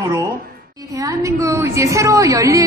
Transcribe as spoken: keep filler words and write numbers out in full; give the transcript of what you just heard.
대한민국 이제 새로 열릴.